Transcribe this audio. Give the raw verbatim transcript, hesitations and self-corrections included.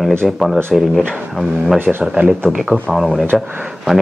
चाहिँ पन्ध्र सय रिङ्गेट मलेसिया सरकारले तोकेको पाउनुहुनेछ। अनि।